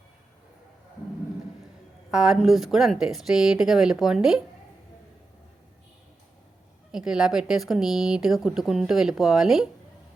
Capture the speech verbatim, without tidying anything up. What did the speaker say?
Arm loose కూడా అంతే, స్ట్రైట్గా వెళ్ళిపోండి. ఇక్కడ ఇలా పెట్టేసుకుని నీట్గా కుట్టుకుంటూ వెళ్ళిపోవాలి.